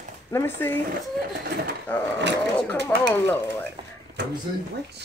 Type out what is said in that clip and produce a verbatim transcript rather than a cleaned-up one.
Let me see. Oh, come on, Lord. Let me see.